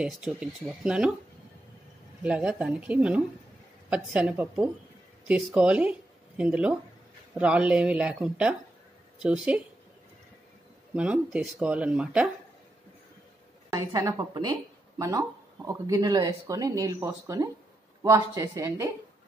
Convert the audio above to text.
చేసి చూపించబోతున్నాను. ఇలాగా దానికి మనం పచ్చిశనగపప్పు తీసుకోవాలి. ఇందులో రాళ్ళు ఏమీ లేకుండా చూసి మనం తీసుకోవాలన్నమాట. ఈ శనగపప్పుని మనం ఒక గిన్నెలో వేసుకొని నీళ్ళు పోసుకొని వాష్ చేసేయండి.